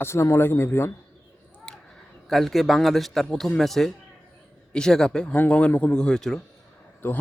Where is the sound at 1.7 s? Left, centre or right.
Centre.